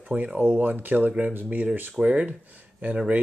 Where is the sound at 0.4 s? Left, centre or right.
Right.